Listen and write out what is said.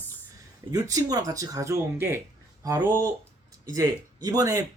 이 친구랑 같이 가져온 게 바로 이제 이번에.